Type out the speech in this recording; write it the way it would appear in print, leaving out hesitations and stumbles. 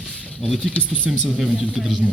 Але тільки 170 гривень, тільки держми.